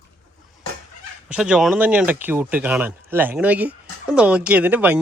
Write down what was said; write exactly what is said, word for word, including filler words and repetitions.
പക്ഷെ ജോണും തന്നെയുണ്ട് ക്യൂട്ട് കാണാൻ, അല്ലേ? എങ്ങനെ നോക്കി, ഒന്ന് നോക്കി ഇതിന്റെ ഭംഗി.